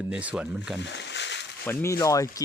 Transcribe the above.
ในสวนเหมือนกัน เหมือนมีรอย